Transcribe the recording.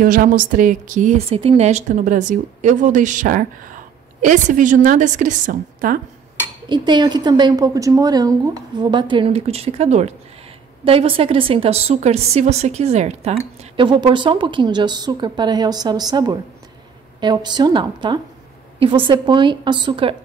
Eu já mostrei aqui, receita inédita no Brasil. Eu vou deixar esse vídeo na descrição, tá? E tenho aqui também um pouco de morango, vou bater no liquidificador. Daí você acrescenta açúcar se você quiser, tá? Eu vou pôr só um pouquinho de açúcar para realçar o sabor. É opcional, tá? E você põe açúcar.